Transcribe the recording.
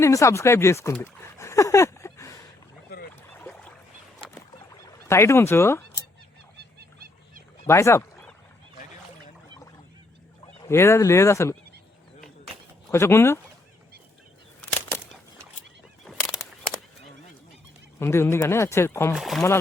నిన్ను సబ్స్క్రైబ్ చేసుకుంది. టైట్ ఉంచు బాయ్ సాబ్. ఏదది లేదు అసలు. కొంచెం గుంజు. ఉంది ఉంది కానీ కొమ్మల.